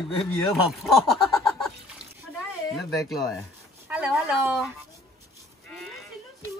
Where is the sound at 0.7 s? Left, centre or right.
Centre.